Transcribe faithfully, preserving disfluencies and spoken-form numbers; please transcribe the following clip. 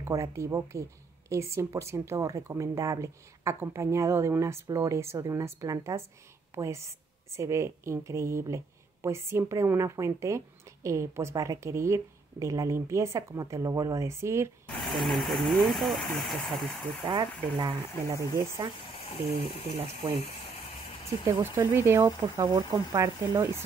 Decorativo que es cien por ciento recomendable, acompañado de unas flores o de unas plantas, pues se ve increíble. Pues siempre una fuente, eh, pues va a requerir de la limpieza, como te lo vuelvo a decir, del mantenimiento y pues a disfrutar de la, de la belleza de, de las fuentes. Si te gustó el video, por favor compártelo y